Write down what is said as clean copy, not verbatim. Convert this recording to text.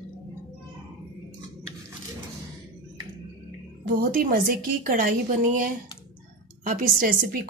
बहुत ही मज़े की कढ़ाई बनी है। आप इस रेसिपी